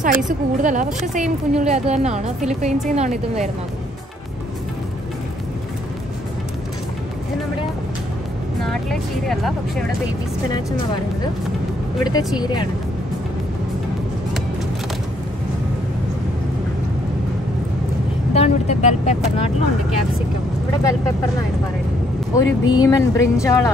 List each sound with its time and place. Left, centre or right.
0.3 s a woman's voice: right
8.6 s speech: centre
12.0 s speech: centre
18.3 s vehicle: centre
22.3 s speech: centre